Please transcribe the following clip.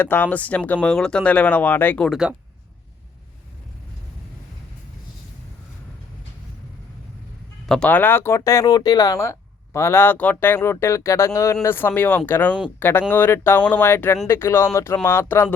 താമസിച്ച് നമുക്ക് മുകളിലത്തെ നില വേണം വാടകയ്ക്ക് കൊടുക്കാം. ഇപ്പോൾ പാലാ കോട്ടയം റൂട്ടിലാണ്. പാലാ കോട്ടയം റൂട്ടിൽ കിടങ്ങൂരിന് സമീപം, കിടങ്ങൂർ ടൗണുമായിട്ട് 2 കിലോമീറ്റർ മാത്രം.